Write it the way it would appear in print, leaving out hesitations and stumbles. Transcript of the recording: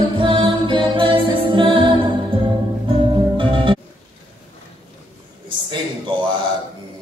Cambio no es strano. Stento a